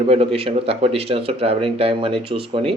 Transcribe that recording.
By లొకేషన్లో తక్కువ distance travelling time అనేది చూసుకొని.